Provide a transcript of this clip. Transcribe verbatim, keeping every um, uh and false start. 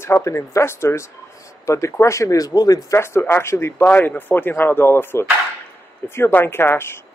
Helping investors, but the question is, will investor actually buy in a fourteen hundred dollar foot? If you're buying cash,